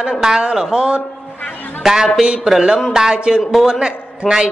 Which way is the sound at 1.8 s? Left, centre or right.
Centre.